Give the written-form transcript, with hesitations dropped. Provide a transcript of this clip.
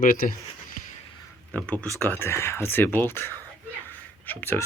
Робити, там попускати оцей болт, щоб це.